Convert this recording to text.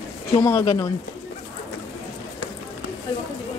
Yung mga ganon.